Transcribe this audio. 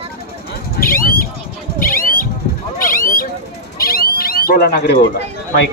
बोला नागरे बोला माईक.